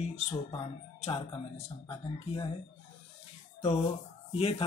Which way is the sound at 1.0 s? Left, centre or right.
Left.